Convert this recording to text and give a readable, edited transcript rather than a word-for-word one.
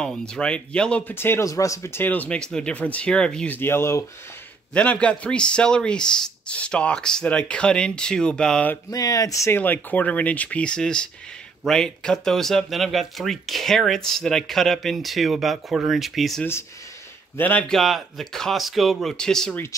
Right? Yellow potatoes, russet potatoes makes no difference. Here I've used yellow. Then I've got 3 celery stalks that I cut into about, I'd say like quarter of an inch pieces, right? Cut those up. Then I've got 3 carrots that I cut up into about quarter inch pieces. Then I've got the Costco rotisserie